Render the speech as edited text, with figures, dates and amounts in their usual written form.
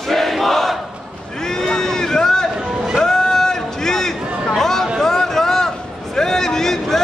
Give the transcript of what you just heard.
Diren, Berkin, Ankara senin.